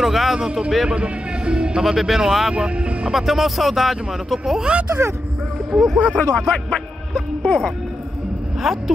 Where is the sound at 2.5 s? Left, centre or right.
Right.